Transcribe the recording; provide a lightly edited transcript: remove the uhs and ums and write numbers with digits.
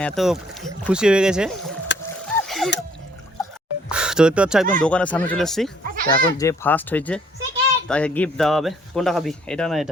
এত খুশি হয়ে গেছে। তো দেখতে পাচ্ছ একদম দোকানের সামনে চলে এসেছি। তো এখন যে ফার্স্ট হয়েছে তাকে গিফট দেওয়া হবে। কোনটা খাবি, এটা না এটা?